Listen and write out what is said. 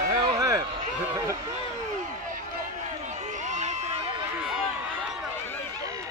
Hell happened?